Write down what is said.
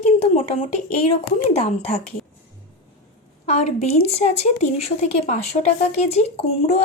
কিন্তু মোটামুটি এইরকমই দাম থাকে। আর বিনস আছে 300 থেকে 500 টাকা কেজি, কুমড়ো।